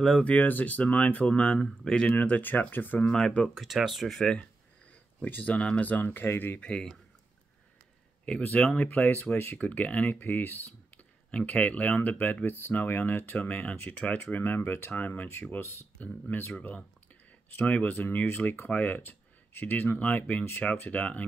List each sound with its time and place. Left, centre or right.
0.2 s speech: left
3.1 s speech: centre
4.1 s speech: centre
5.2 s speech: left
6.6 s speech: centre
8.7 s speech: left
9.0 s speech: left
10.2 s speech: left
11.0 s speech: centre
13.4 s speech: centre
14.4 s speech: left
16.3 s speech: left
17.6 s speech: left